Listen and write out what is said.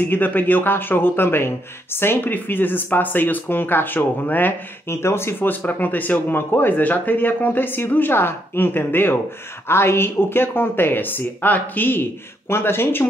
Seguida peguei o cachorro também. Sempre fiz esses passeios com o cachorro, né? Então se fosse para acontecer alguma coisa, já teria acontecido já, entendeu? Aí o que acontece? Aqui, quando a gente